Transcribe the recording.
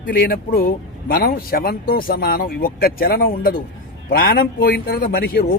లేనప్పుడు మనం శవంతో సమానం. ఒక్క చలనం ఉండదు. ప్రాణం పోయిన తర్వాత మనిషి.